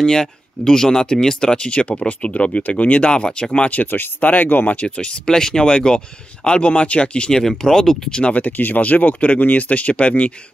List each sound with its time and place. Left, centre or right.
0.0 s speech: centre
3.8 s speech: left
4.8 s speech: centre
8.1 s speech: left